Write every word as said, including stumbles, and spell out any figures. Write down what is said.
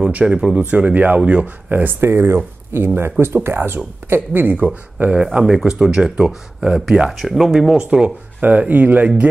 Non c'è riproduzione di audio eh, stereo in questo caso e vi dico, eh, a me questo oggetto eh, piace. Non vi mostro eh, il